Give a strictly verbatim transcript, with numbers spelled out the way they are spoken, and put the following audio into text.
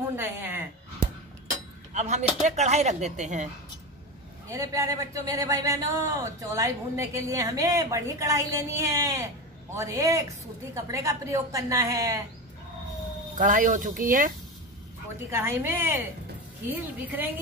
भून रहे हैं। अब हम इस पे कढ़ाई रख देते हैं। मेरे प्यारे बच्चों, मेरे भाई बहनों, चौलाई भूनने के लिए हमें बड़ी कढ़ाई लेनी है और एक सूती कपड़े का प्रयोग करना है। कढ़ाई हो चुकी है। छोटी कढ़ाई में खील बिखरेंगी।